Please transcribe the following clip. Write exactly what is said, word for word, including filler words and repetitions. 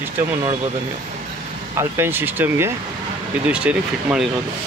System ನೋಡ್ಬೋದು ನೀವು. Alpine ಸಿಸ್ಟಮ್ಗೆ ಇದು ಸ್ಟೇರಿಂಗ್ ಫಿಟ್ ಮಾಡಿರೋದು.